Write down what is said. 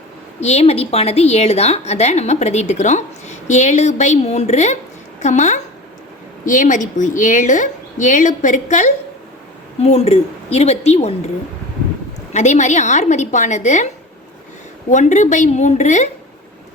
ஏ மதிப்பானது 7 தான், அதை நம்ம பிரதிட்டுக்கிறோம். 7/3 கமா ஏ மதிப்பு 7, 7 பெருக்கல் 3 21. அதே மாதிரி ஆர் மதிப்பானது 1/3.